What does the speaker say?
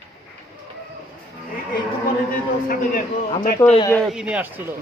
এই কোম্পানিতে তো সাদেক আমরা তো এই যে নিয়ে আসছিল।